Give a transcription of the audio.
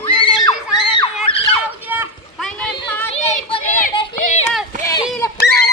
Melissa, Claudia, van en empate y pone las vejigas. Y.